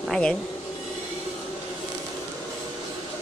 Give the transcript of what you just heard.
Quá dữ.